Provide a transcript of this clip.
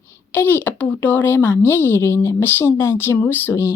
အဲ့ဒီအပူတောထဲမှာမျက်ရည်တွေနဲ့မရှင်သန်ချင်ဘူးဆိုရင်။